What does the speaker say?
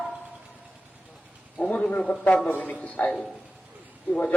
ওমর ইবনুল খাত্তাব নবীর মিক্কা চাই।